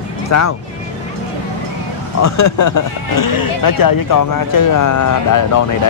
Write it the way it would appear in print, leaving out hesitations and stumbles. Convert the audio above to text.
Sao? Nó chơi với con chứ đồ này để.